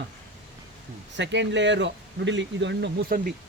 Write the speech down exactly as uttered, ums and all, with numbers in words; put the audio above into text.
Second layer ನೋಡಿಲಿ, ಇದು ಹಣ್ಣು ಮೂಸಂಬಿ.